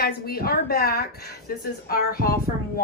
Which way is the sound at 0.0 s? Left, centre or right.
Left.